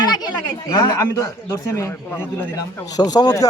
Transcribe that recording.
আমি তো ধরছি, আমি এই যে তুলে দিলাম। চমৎকার।